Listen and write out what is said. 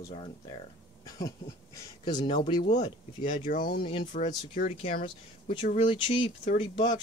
Aren't there. Because nobody would. If you had your own infrared security cameras, which are really cheap, 30 bucks.